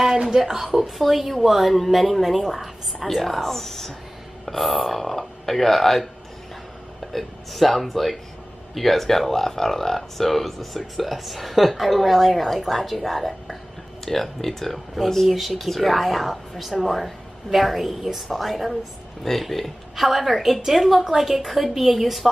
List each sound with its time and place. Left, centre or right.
0.3 s a woman's voice: centre
7.1 s a woman's voice: centre
15.2 s a woman's voice: centre